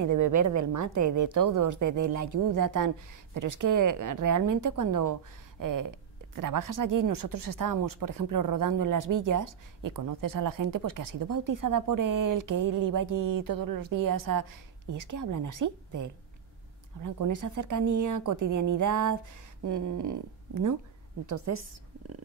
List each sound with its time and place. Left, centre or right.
0.0 s speech: right